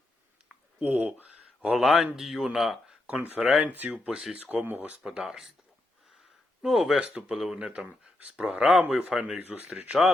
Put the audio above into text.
у Голландію на конференцію по сільському господарству. Ну, виступили вони там з програмою, файно їх зустрічали.